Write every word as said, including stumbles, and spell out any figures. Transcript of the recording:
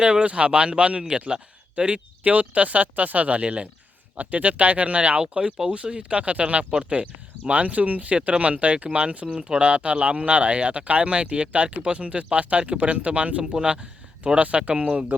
वेळेस हा बांध बांधून घेतला तरी तो तसाच तसा झालेला आहे. त्याच्यात काय करणार आहे? अवकाळी पाऊसच इतका खतरनाक पडतो आहे. मान्सून क्षेत्र म्हणताय की मान्सून थोडा आता लांबणार आहे. आता काय माहिती, एक तारखेपासून ते पाच तारखेपर्यंत मान्सून पुन्हा थोडासा कम.